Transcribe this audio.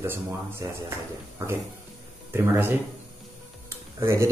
Kita semua sehat-sehat saja. Oke, terima kasih. Oke, jadi